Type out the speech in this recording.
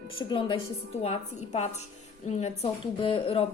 Przyglądaj się sytuacji i patrz, co tu by robić.